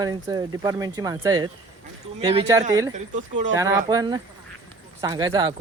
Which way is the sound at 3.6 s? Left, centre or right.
Centre.